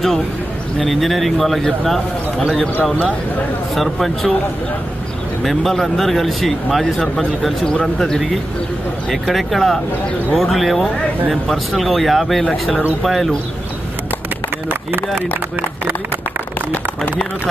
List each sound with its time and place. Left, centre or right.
0.7 s a man's voice: centre
5.4 s a man's voice: centre
14.7 s speech: right